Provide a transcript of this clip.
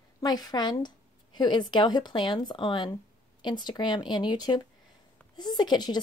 My friend, who is Gal Who Plans on Instagram and YouTube, this is a kit she just